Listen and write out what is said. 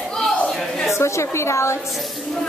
Switch your feet, Alex.